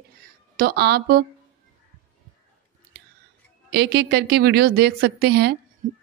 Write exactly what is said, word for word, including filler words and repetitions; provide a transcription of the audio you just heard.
तो आप एक एक करके वीडियोस देख सकते हैं।